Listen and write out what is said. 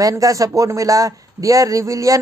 का सपोर्ट मिला। Their rebellion.